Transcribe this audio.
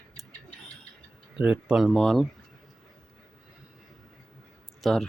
Red পাল মল, তার।